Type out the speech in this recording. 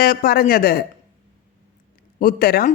പറഞ്ഞത്? ഉത്തരം.